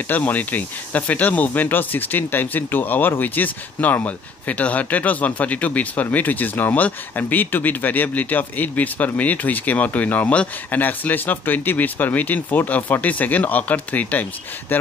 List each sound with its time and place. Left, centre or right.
0.1 s speech: left